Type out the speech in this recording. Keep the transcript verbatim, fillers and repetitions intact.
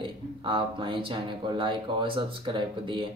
आप हमारे चैनल को लाइक और सब्सक्राइब कर दिए।